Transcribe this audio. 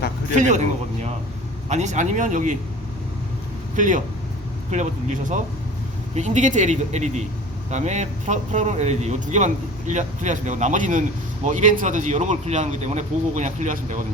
다 clear가 된 거거든요. 아니면 여기 clear 버튼 누르셔서 indicate LED, 그다음에 problem LED 이 두 개만 clear하시면 되고 나머지는 뭐 이벤트라든지 이런 걸 clear하는 거기 때문에 보고 그냥 clear하시면 되거든요.